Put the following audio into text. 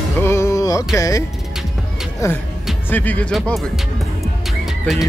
Oh, okay. See if you can jump over it. Think you